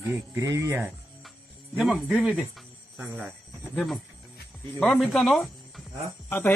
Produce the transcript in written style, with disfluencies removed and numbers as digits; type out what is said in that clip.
Gravy आहे. दे मग, gravy दे. चांगला आहे. दे मग. बघा मित्रांनो, आता.